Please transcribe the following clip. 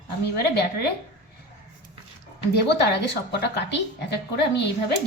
আমি এবারে ব্যাটারে দেবো, তার আগে সবকটা কাটি এক এক করে আমি এইভাবে।